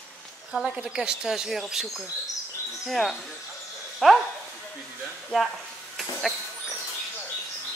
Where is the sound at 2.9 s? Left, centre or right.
Centre.